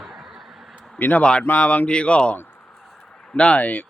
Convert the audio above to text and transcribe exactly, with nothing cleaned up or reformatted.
บิณฑบาตมาบางทีก็ได้